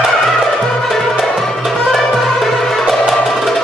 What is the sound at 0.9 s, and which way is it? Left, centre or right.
Music, centre.